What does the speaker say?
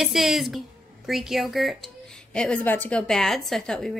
This is Greek yogurt. It was about to go bad, so I thought we would.